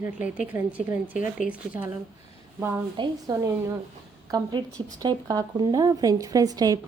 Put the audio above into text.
నట్లయితే క్రంచీ క్రంచీగా టేస్ట్ చాలా బాగుంటాయి. సో నేను complete chips type కాకుండా French fries type.